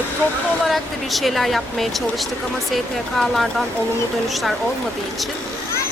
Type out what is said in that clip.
Toplu olarak da bir şeyler yapmaya çalıştık ama STK'lardan olumlu dönüşler olmadığı için.